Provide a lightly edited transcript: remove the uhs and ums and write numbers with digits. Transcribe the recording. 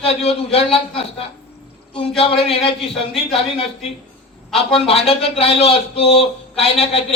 दिवस उजळलाच नसता, तुमच्यापर्यंत येण्याची संधी झाली नसती, आपण भांडतच राहिलो असतो, काही ना काहीतरी.